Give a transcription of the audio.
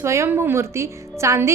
स्वयंभू मूर्ती चांदी.